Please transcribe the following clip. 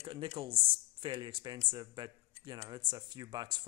Nickel's fairly expensive, but you know, it's a few bucks.